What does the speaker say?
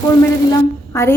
মেরে দিলাম। আর।